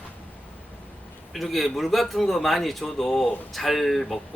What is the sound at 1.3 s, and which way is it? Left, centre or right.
A man's voice, centre.